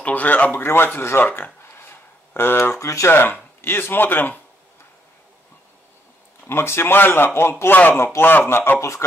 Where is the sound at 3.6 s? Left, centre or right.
Left.